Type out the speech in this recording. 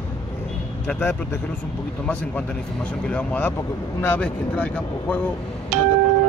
Tratar de protegerlos un poquito más en cuanto a la información que le vamos a dar, porque una vez que entra al campo de juego no te perdona.